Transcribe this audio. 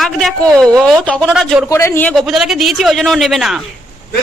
দেখো, ও তখন ওরা জোর করে নিয়ে গোপুদাদাকে দিয়েছি, ওই জন্য ও নেবে না।